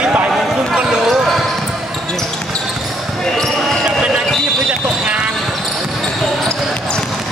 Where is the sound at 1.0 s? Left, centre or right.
Centre.